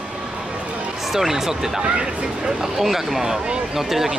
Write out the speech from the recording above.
ストーリーに沿ってた。音楽も乗ってる時。